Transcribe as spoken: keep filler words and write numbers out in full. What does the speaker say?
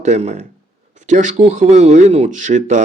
В тяжку хвилину читатиме.